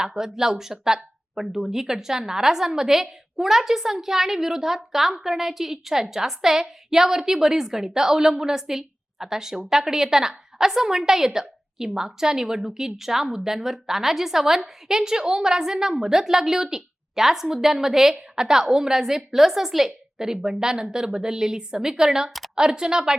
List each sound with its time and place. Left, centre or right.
0.0 s a woman's voice: centre